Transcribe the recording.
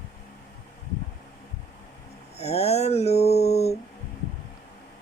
Hello.